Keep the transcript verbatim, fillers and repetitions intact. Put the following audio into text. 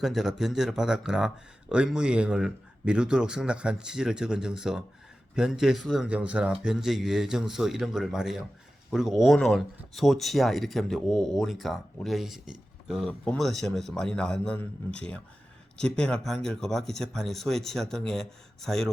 채권자가 변제를 받았거나 의무이행을 미루도록 승낙한 취지를 적은 증서, 변제 수정증서나 변제 유예증서 이런 거를 말해요. 그리고 오는 소치하 이렇게 하면 돼. 오, 오니까 우리가 이, 그 법무사 시험에서 많이 나왔는 문제예요. 집행할 판결, 그 밖의 재판이 소의 치하 등의 사유로.